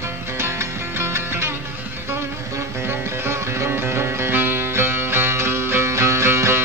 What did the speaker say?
(no speech)